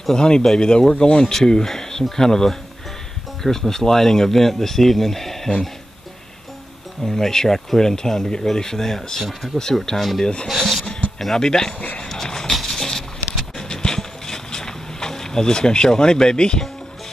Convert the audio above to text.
The honey baby though, we're going to some kind of a Christmas lighting event this evening, and I want to make sure I quit in time to get ready for that. So I'll go see what time it is, and I'll be back. I was just going to show honey baby.